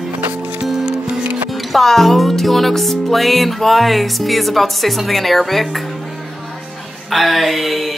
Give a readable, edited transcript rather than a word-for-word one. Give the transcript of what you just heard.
Bao, do you want to explain why Speed is about to say something in Arabic? I